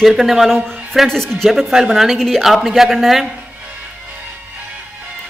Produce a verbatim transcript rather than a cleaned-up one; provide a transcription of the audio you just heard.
Share करने वाला हूं। फ्रेंड्स, इसकी जेपेग फाइल बनाने के लिए आपने क्या करना है,